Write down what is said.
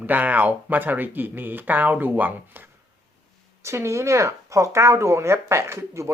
ดาวมาทาริกินี้ 9 ดวง ทีนี้เนี่ยพอ 9 ดวงเนี้ยแปะขึ้นอยู่บน